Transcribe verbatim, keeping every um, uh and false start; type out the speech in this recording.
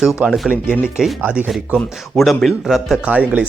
சிவப்பு அணுக்களின் எண்ணிக்கை அதிகரிக்கும். உடம்பில் இரத்த காயங்களை.